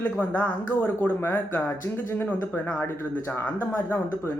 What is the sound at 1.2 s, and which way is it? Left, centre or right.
Speech, left.